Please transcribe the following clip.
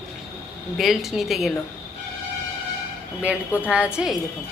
Belt নিতে গেল, belt কোথায় আছে এই দেখুন।